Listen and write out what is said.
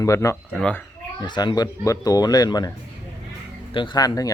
เบิดเนาะเห็นบ่นี่สันเบิดเบิดโตมันเล่นบ่เนี่ย ทั้งคานทั้ง